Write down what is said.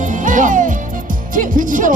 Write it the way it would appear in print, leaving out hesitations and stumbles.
야, 위치.